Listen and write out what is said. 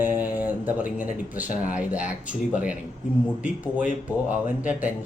എന്താ പറയുക, ഇങ്ങനെ ഡിപ്രഷൻ ആയത്. ആക്ച്വലി പറയുകയാണെങ്കിൽ ഈ മുടി പോയപ്പോൾ അവന്റെ ടെൻഷൻ.